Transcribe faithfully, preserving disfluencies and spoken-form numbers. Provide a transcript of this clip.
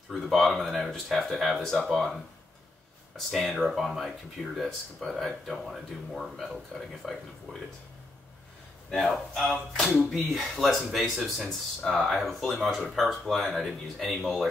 through the bottom, and then I would just have to have this up on a stand or up on my computer desk, but I don't want to do more metal cutting if I can avoid it. Now, um, to be less invasive, since uh, I have a fully modular power supply and I didn't use any Molex